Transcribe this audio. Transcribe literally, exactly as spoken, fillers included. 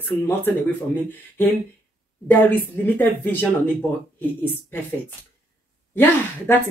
Nothing away from him. Him, there is limited vision on it, but he is perfect. Yeah, that is.